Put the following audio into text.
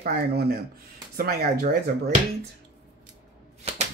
Iron on them. Somebody got dreads or braids.